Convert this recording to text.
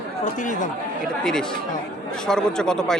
ওটা 30 দাম। এটা 30। সর্বোচ্চ কত পাইলেন?